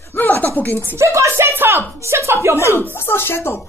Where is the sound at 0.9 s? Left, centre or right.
Right.